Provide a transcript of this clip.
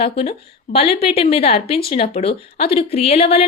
బలిపీఠం మీద అర్పించినప్పుడు అతడు క్రియల వలన.